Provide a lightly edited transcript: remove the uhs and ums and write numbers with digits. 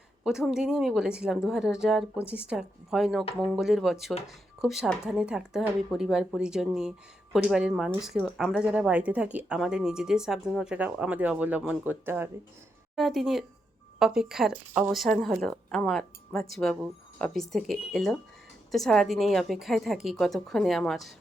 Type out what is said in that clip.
প্রথম দিনই আমি বলেছিলাম 2025টা ভয়ানক মঙ্গলের বছর, খুব সাবধানে থাকতে হবে পরিবার পরিজন নিয়ে, পরিবারের মানুষকেও। আমরা যারা বাড়িতে থাকি আমাদের নিজেদের সাবধানতাটাও আমাদের অবলম্বন করতে হবে। সারাদিনের অপেক্ষার অবসান হলো, আমার বাচ্চুবাবু অফিস থেকে এলো। তো সারাদিন এই অপেক্ষায় থাকি কতক্ষণে আমার।